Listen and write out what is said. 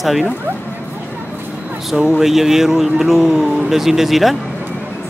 ነው። ሰው በየብሔሩ ዝም ብሎ እንደዚህ እንደዚህ ይላል።